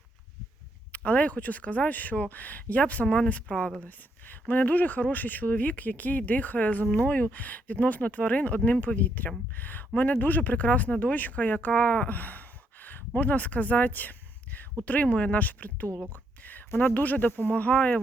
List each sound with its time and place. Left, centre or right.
0.9 s speech: left